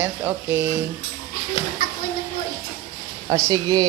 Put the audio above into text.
Okay. Ako na po. O, sige.